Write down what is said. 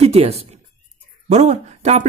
किती असेल? बरोबर. तर आपल्या